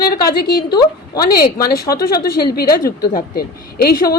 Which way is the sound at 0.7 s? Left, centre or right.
Centre.